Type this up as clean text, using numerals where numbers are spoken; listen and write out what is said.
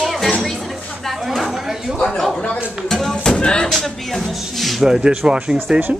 The dishwashing station.